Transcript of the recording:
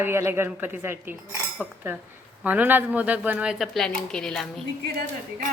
आले गणपतीसाठी फक्त, म्हणून आज मोदक बनवायचं प्लॅनिंग केलेलं आम्ही. निकितासाठी का?